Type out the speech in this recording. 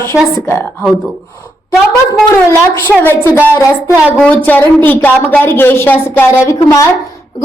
ಶಾಸಕ. ಹೌದು, 93 ಲಕ್ಷ ವೆಚ್ಚದ ರಸ್ತೆ ಹಾಗೂ ಚರಂಡಿ ಕಾಮಗಾರಿಗೆ ಶಾಸಕ ರವಿಕುಮಾರ್.